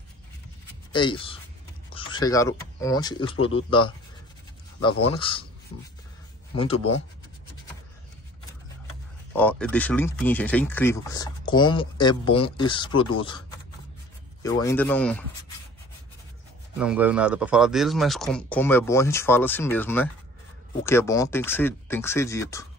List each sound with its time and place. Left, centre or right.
0.9 s speech: centre
6.5 s speech: centre
9.3 s speech: centre
14.4 s a man's voice: centre
16.7 s a man's voice: centre